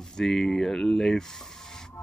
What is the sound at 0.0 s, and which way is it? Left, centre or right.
Speech, centre.